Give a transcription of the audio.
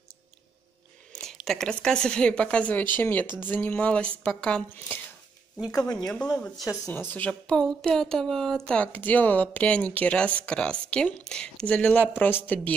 Так, рассказываю и показываю, чем я тут занималась, пока никого не было. Вот сейчас у нас уже 4:30. Так, делала пряники раскраски. Залила просто